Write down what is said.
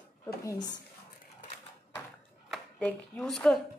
Rupees. देख, use कर।